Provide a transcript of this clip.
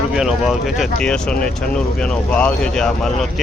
રૂપિયાનો ભાવ થયો છે. 1396 રૂપિયાનો ભાવ થયો છે આ માલનો.